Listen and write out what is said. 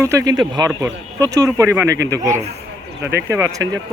গরুতে কিন্তু ভরপুর, প্রচুর পরিমাণে কিন্তু গরু। আপনারা দেখতে পাচ্ছেন যে।